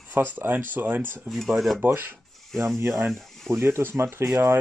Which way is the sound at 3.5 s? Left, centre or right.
Right.